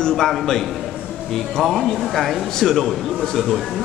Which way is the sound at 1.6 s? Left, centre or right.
Centre.